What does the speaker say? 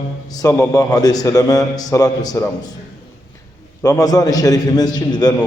sallallahu aleyhi ve selleme salatü ve selam olsun. Ramazan-ı Şerifimiz şimdiden.